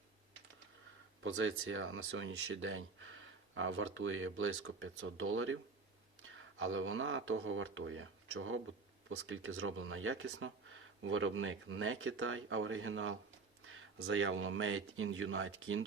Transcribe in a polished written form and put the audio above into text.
Позиція на сьогоднішній день вартує близько 500 доларів, але вона того вартує. Чого? Бо оскільки зроблена якісно, виробник не Китай, а оригінал. Заявлено Made in United Kingdom.